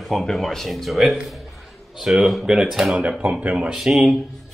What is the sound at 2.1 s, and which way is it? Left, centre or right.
Speech, centre.